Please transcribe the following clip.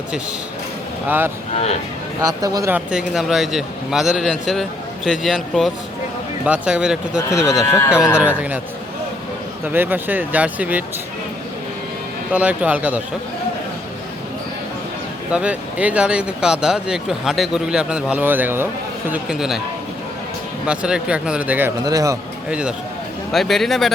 25। আর আফতাবগঞ্জের হাট থেকে কিন্তু আমরা এই যে মাঝারি রেঞ্জের ফ্রিজিয়ান ক্রস বাচ্চা গাভীর একটু তথ্য দেবো দর্শক, কেমন দরে বেচা কিনা আছে। তবে এই পাশে জার্সি বিট তলা একটু হালকা দর্শক। তবে এই জারে কিন্তু কাদা, যে একটু হাটে গরুগুলি আপনাদের ভালোভাবে দেখাবো সুযোগ কিন্তু নাই। বাচ্চারা একটু এক নজরে দেখায় আপনাদের। এই যে দর্শক, ভাই বেটি না বেটা?